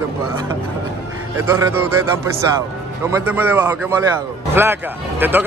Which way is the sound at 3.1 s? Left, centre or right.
Centre.